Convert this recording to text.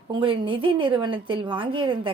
உங்களின் நிதி நிறுவனத்தில் வாங்கியிருந்த